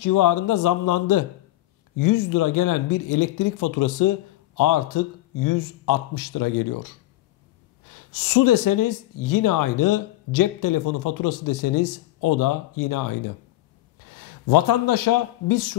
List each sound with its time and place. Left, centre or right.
0.0 s a man's voice: left